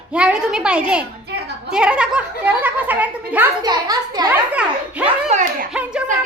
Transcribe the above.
ह्यावेळी तुम्ही पाहिजे. चेहरा दाखवा, चेहरा दाखवा सगळ्यांना तुम्ही. ह्याच त्या, ह्याच त्या, ह्याच त्या. ह्याच बघा त्या. ह्यांच्यामुळे.